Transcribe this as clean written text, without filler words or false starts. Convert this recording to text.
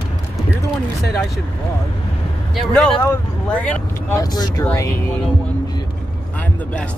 You're the one who said I should vlog. Yeah, No, that was we're gonna That's strange. 101. I'm the best.